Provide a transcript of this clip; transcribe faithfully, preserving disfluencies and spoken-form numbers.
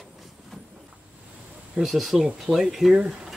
Here's this little plate here.